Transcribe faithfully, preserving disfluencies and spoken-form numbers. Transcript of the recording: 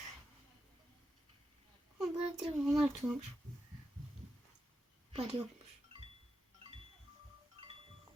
Ama böyle direkt normal açılmış. Var yokmuş.